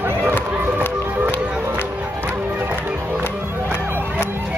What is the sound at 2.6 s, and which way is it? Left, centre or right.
Music, right.